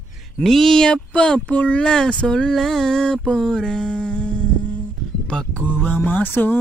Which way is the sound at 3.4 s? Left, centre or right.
Centre.